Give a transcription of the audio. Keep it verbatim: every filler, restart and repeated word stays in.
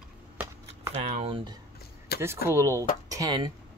Found this cool little tin.